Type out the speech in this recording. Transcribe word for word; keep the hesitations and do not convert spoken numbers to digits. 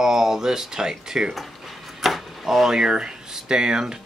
All this tight too. All your stand.